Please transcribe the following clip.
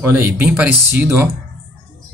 Olha aí, bem parecido, ó.